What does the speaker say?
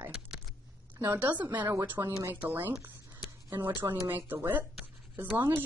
Now it doesn't matter which one you make the length and which one you make the width, as long as